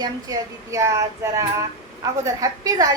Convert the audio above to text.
आमची अदिती आज जरा अगोदर हॅप्पी झाली.